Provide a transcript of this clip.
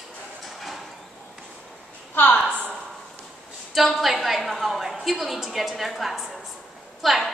Pause. Don't play fight in the hallway. People need to get to their classes. Play.